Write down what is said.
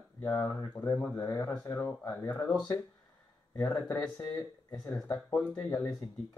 Ya recordemos del R0 al R12. R13 es el stack pointer, ya les indica.